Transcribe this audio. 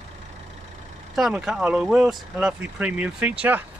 Diamond cut alloy wheels, a lovely premium feature.